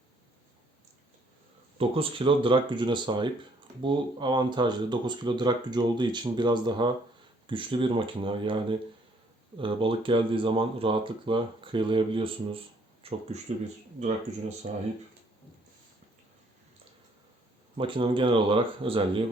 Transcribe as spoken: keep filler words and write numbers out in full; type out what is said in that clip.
dokuz kilo drag gücüne sahip. Bu avantajlı. dokuz kilo drag gücü olduğu için biraz daha güçlü bir makine. Yani e, balık geldiği zaman rahatlıkla kıyılayabiliyorsunuz. Çok güçlü bir drag gücüne sahip. Makinenin genel olarak özelliği.